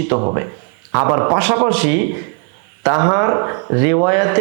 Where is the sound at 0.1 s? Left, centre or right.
Right.